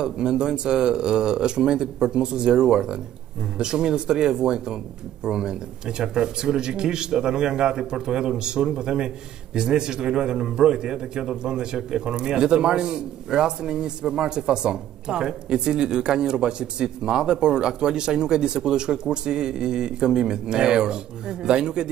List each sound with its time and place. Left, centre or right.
0.0 s a man's voice: right